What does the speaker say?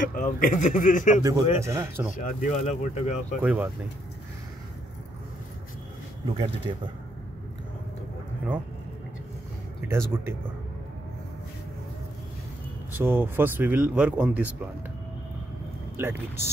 आप कहते थे अब देखो ऐसा ना, सुनो, शादी वाला फोटोग्राफर। कोई बात नहीं। Look at the taper, you know it has good taper. So first we will work on this plant. Let me.